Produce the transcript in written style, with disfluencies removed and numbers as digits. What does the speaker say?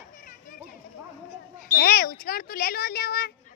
ಏ ಉಚ್ಕೊಂಡ್ ಎಲ್ಲಿ ಹೋದ್ಲಿ ಅವ?